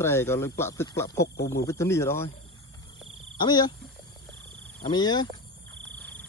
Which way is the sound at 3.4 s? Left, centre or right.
Centre.